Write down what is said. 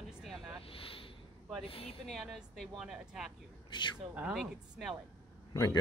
Understand that. But if you eat bananas, they want to attack you. So they could smell it. My